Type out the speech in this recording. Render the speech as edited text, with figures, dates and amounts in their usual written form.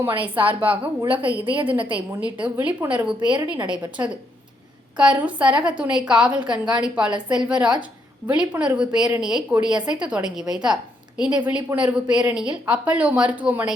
மருத்துவமனை சார்பாக உலக இதய தினத்தை முன்னிட்டு விழிப்புணர்வு பேரணி நடைபெற்றது. கரூர் சரக துணை காவல் கண்காணிப்பாளர் செல்வராஜ் விழிப்புணர்வு பேரணியை கொடியசைத்து தொடங்கி வைத்தார். இந்த விழிப்புணர்வு பேரணியில் அப்பல்லோ மருத்துவமனை.